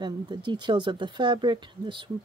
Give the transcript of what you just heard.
And the details of the fabric, the swoop.